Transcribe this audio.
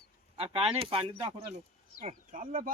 अरे काय नाही, पाणीच दाखवू राहिलो. चाललं.